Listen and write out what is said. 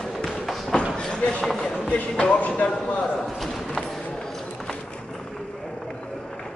ნუ გეშინია, ნუ გეშინია, ვაფშე დარტყმა არა.